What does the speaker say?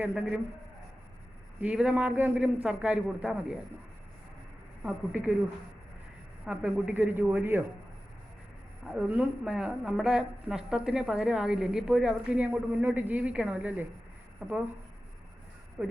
എന്തെങ്കിലും ജീവിതമാർഗ്ഗമെങ്കിലും സർക്കാർ കൊടുത്താൽ മതിയായിരുന്നു. ആ പെൺകുട്ടിക്കൊരു ജോലിയോ അതൊന്നും നമ്മുടെ നഷ്ടത്തിന് പകരമാകില്ല. എങ്കിൽ പോലും അവർക്കിനി അങ്ങോട്ട് മുന്നോട്ട് ജീവിക്കണമല്ലോ അല്ലേ? അപ്പോൾ. ഒരു.